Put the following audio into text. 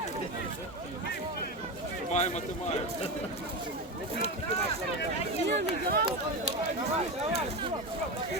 Тримаємо, тримаємо.